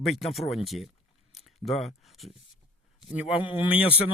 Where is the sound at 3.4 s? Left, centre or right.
Left.